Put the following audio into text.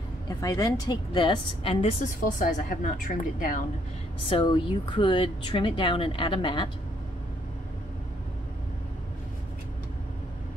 If I then take this, and this is full size, I have not trimmed it down, so you could trim it down and add a mat.